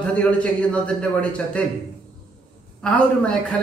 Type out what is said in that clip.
പദ്ധതികൾ ചെയ്യുന്നതിന്റെ വെളിച്ചത്തിൽ ആ ഒരു മേഖല.